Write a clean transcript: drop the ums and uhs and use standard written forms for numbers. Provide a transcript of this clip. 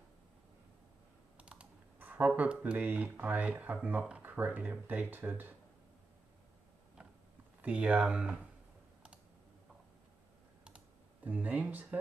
Probably I have not correctly updated the names here.